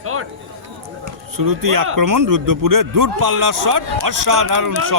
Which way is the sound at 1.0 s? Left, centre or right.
Right.